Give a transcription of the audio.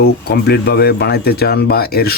কমপ্লিটভাবে বানাইতে চান বা এর